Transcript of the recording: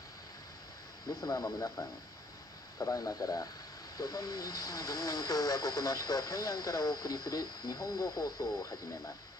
リスナーの皆さん、ただいまから、朝鮮民主主義人民共和国の首都平壌からお送りする日本語放送を始めます。